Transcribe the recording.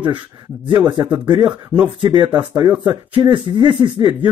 Делать этот грех, но в тебе это остается. Через 10 лет.